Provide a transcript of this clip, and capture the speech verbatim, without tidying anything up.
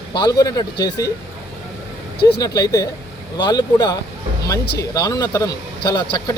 పాల్గొనేటట్టు చేసి చేసినట్లయితే వాళ్ళు కూడా మంచి రానున్న తరం చాలా చక్కటి.